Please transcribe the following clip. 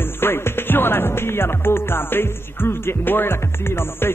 Great. Chillin' ICT on a full-time basis. Your crew's getting worried, I can see it on the face.